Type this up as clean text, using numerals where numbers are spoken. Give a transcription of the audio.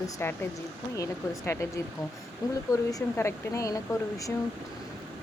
Strategy இருக்கும், எனக்கு ஒரு ஸ்ட்ராட்டஜி இருக்கும். உங்களுக்கு ஒரு விஷயம் கரெக்டுனா எனக்கு ஒரு விஷயம்.